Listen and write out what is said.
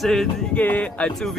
Sige, I.